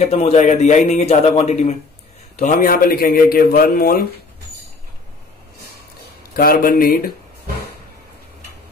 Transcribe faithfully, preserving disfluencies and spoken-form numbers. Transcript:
खत्म हो जाएगा, दिया ही नहीं है ज्यादा क्वांटिटी में। तो हम यहां पे लिखेंगे कि one mole carbon need.